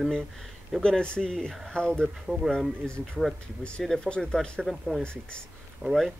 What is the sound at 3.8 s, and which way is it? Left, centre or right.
Speech, centre.